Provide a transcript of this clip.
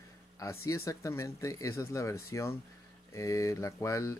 Así exactamente, esa es la versión la cual.